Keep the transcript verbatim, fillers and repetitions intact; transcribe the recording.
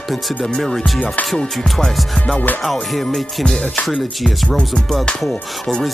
Into the mirror, G, I've killed you twice. Now we're out here making it a trilogy. It's Rosenberg Paul or is